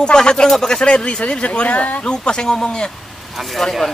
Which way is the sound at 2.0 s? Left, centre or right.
Left.